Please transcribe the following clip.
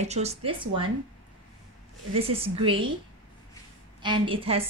I chose this one. This is gray and it has